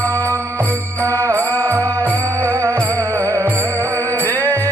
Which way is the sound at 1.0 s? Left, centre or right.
Right.